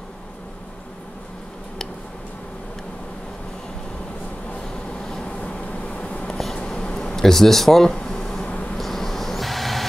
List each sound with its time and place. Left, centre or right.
4.9 s vehicle: centre
5.3 s a sound: left
8.5 s vehicle: left
8.7 s vehicle: centre